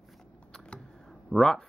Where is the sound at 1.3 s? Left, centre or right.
Centre.